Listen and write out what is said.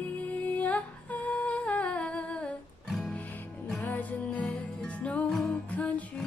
Imagine there's no country.